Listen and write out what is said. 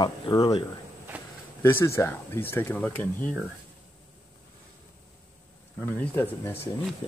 Earlier. This is out. He's taking a look in here. I mean, he doesn't miss anything.